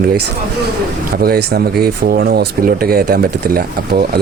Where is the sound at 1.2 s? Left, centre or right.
Right.